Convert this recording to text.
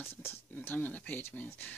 Turning the page means.